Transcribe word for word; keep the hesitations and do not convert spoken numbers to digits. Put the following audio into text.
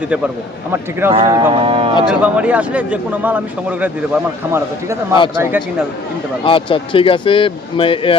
দিতে পারবো। আমার ঠিকানা হচ্ছে নীলফামারী। আচ্ছা। নীলফামারী আসলে যে কোনো মাল আমি সংগ্রহ করে দিতে পারবো। আমার খামার আছে, ঠিক আছে, মাল আচ্ছা, রাইখা কিনা কিনতে পারবো। আচ্ছা, ঠিক আছে।